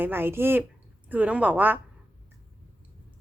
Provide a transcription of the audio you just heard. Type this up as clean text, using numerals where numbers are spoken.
หม่ ๆ ที่คือต้องบอกว่า